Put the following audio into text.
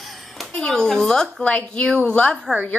You look like you love her.